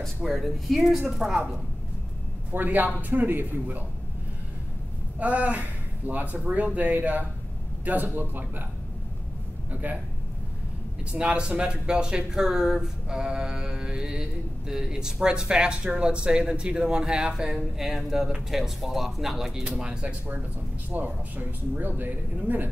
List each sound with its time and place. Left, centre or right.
0.3 s speech: centre
2.5 s speech: right
5.2 s speech: right
9.7 s speech: right
11.1 s speech: right
20.9 s speech: right